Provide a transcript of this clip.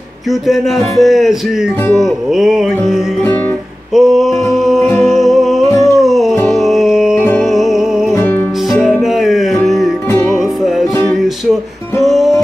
Κι ούτε να θες ζυγώνει. Σαν αερικό θα ζήσω.